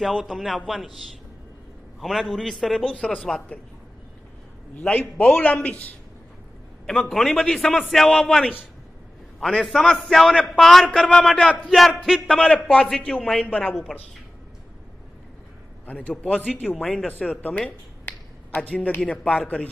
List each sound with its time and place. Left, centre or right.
0.3 s a man's voice: centre
4.7 s a man's voice: centre
6.9 s a man's voice: centre
9.7 s a man's voice: centre
12.5 s speech: centre
15.9 s a man's voice: left